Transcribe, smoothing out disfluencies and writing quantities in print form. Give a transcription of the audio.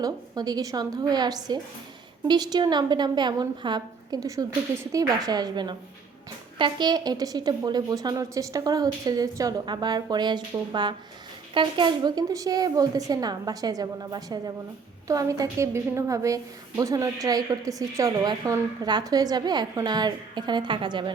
ওদিকে সন্ধ্যা হয়ে আসছে, বৃষ্টিও নামবে নামবে এমন ভাব, কিন্তু শুদ্ধ কিছুতেই বাসায় আসবে না। তাকে এটা সেটা বলে বোঝানোর চেষ্টা করা হচ্ছে যে চলো আবার পরে আসবো বা কালকে আসবো, কিন্তু সে বলতেছে না বাসায় যাব না, বাসায় যাব না। তো আমি তাকে বিভিন্নভাবে বোঝানোর ট্রাই করতেছি, চলো এখন রাত হয়ে যাবে, এখন আর এখানে থাকা যাবে না।